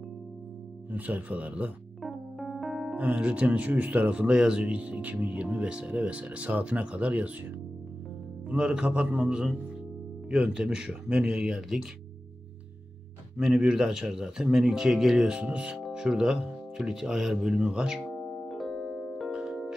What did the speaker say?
Tüm sayfalarda. Hemen ritmin şu üst tarafında yazıyor 2020 vesaire vesaire. Saatine kadar yazıyor. Bunları kapatmamızın yöntemi şu. Menüye geldik. Menü 1'de açar zaten. Menü 2'ye geliyorsunuz. Şurada utility ayar bölümü var.